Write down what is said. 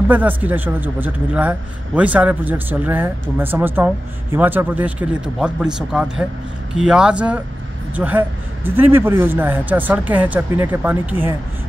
90-10 की रेशो में जो बजट मिल रहा है वही सारे प्रोजेक्ट चल रहे हैं। तो मैं समझता हूँ हिमाचल प्रदेश के लिए तो बहुत बड़ी सौगात है कि आज जो है जितनी भी परियोजनाएं हैं, चाहे सड़कें हैं, चाहे पीने के पानी की हैं,